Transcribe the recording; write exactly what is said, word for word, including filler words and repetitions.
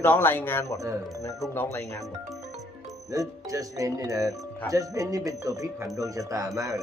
น้องรายงานหมด เออ นะลูกน้องรายงานหมด แล้ว judgment นี่นะ ครับ judgment นี่เป็นตัวพลิกผันดวงชะตามากเลย